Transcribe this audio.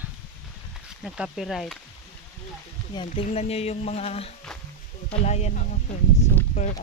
Nag-copyright. Yan, tingnan nyo yung mga palayan, mga friends. Super.